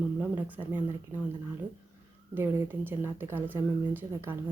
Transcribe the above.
మరొకసారి మీ అందరికీ నా వందనాలు. దేవుడి చిన్న కాల సమయం నుంచి కాలం.